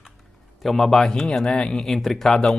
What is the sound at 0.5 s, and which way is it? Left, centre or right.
Speech, centre.